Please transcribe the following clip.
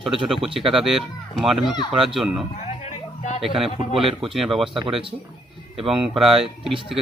ছোট ছোট কচিকাঁচাদের মাঠমুখী করার জন্য এখানে ফুটবলের কোচিংয়ের ব্যবস্থা করেছে এবং প্রায় 30 থেকে